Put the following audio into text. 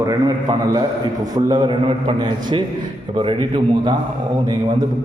Renovate பண்ணலை, இப்போ ஃபுல்லாகவே ரெனோவேட் பண்ணியாச்சு. இப்போ ready to move தான். நீங்கள் வந்து.